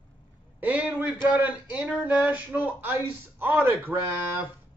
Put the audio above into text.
And we've got an International Ice autograph,